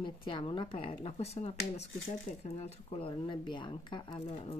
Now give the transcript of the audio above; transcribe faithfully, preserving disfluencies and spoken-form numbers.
Mettiamo una perla, questa è una perla, scusate, che è un altro colore, non è bianca, allora non